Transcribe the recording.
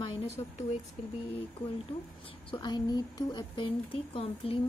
Minus of 2x will be equal to, so I need to append the complement.